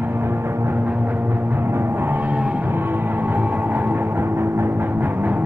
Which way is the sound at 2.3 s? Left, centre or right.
Right.